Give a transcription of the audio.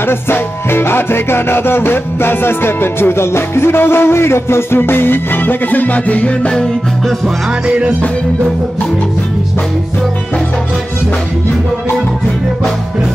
Out of sight. I take another rip as I step into the light. 'Cause you know the weed, it flows through me like it's in my DNA. That's why I need a steady dose of THC each day. So I might say you don't need to get by.